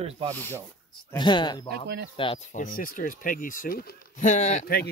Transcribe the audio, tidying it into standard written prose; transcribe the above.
Is Bobby Joe. That's Billy Bob. That's funny. His sister is Peggy Sue. And Peggy.